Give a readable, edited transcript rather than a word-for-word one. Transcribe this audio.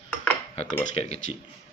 Satu basket kecil.